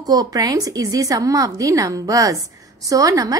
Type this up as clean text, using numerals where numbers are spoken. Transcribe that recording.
Coprimes is the sum of the numbers. So நம்ம